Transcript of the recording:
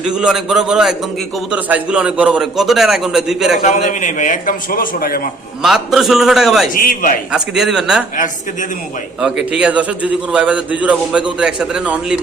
গুলো অনেক বড় বড়, একদম কি কবুতরের সাইজ গুলো অনেক বড় বড়। কত টাকা রাখবেন ভাই দুই পেয়ার একসাথে? দামাদামি নেই ভাই, একদম 1600 টাকা মাত্র। মাত্র 1600 টাকা ভাই? জি ভাই। আজকে দিয়ে দিবেন না? আজকে দিয়ে দিবো ভাই। ওকে, ঠিক আছে দর্শক, যদি কোনো ভাই দুই জোড়া বোম্বাই কবুতর একসাথে নেন অনলি।